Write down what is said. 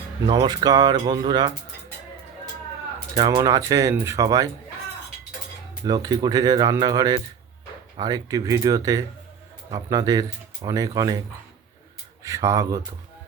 নমস্কার বন্ধুরা, কেমন আছেন সবাই? লক্ষ্মী কুঠিরের রান্নাঘরের আরেকটি ভিডিওতে আপনাদের অনেক অনেক স্বাগত।